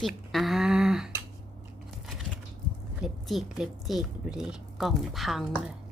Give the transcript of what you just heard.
จิก เล็บจิก เล็บจิก ดูดิ กล่องพังเลย